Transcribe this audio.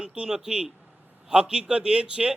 નથી. હકીકત એ છે.